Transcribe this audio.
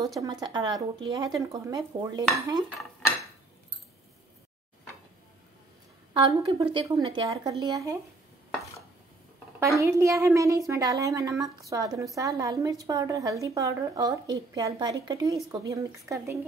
2 चम्मच अरारोट लिया है, तो इनको हमें फोड़ लेना है। आलू के भुर्ते को हमने तैयार कर लिया है। पनीर लिया है मैंने, इसमें डाला है मैं नमक स्वाद अनुसार, लाल मिर्च पाउडर, हल्दी पाउडर और एक प्याज बारीक कटी हुई, इसको भी हम मिक्स कर देंगे।